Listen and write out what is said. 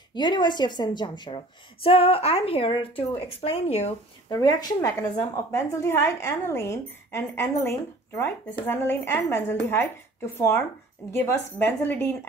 University of Sindh, Jamshoro. So I'm here to explain you the reaction mechanism of benzaldehyde, aniline, and aniline, right? This is aniline and benzaldehyde to form, give us benzylidene